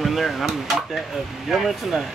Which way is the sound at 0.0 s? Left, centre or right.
Centre.